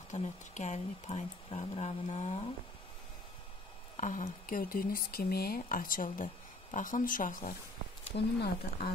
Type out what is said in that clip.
Ötürü gəlirik Paint proqramına. Aha, gördüyünüz kimi açıldı. Baxın uşaqlar, bunun adı.